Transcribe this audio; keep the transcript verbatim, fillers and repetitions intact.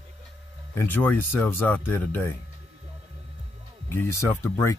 Enjoy yourselves out there today. Give yourself the break.